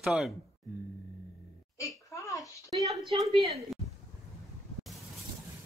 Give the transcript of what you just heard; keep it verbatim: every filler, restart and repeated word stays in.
Time. It crashed. We are the champions.